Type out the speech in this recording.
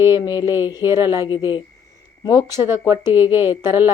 ಮೇಲೆ ಹೇರಲಾಗಿದೆ. ಮೋಕ್ಷದ ಕೊಟ್ಟಿಗೆಗೆ ತರಲಾಗಿದೆ.